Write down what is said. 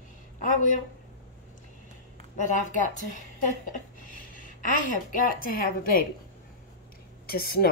I will. But I've got to, I have got to have a baby to snuggle.